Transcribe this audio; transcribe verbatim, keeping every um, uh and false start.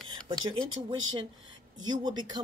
But your intuition, you will become